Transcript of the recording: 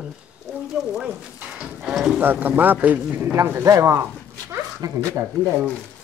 Ui dồi ôi. Ta má pay. Lăng thử đây mà. Lăng thử đây.